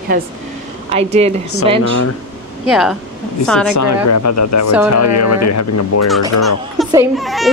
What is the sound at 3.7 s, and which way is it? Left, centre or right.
Speech, left.